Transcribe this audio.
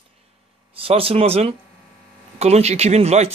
Sarsılmaz'ın Kılınç 2000 Light.